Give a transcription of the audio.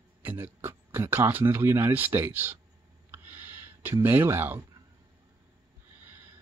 in the continental United States to mail out.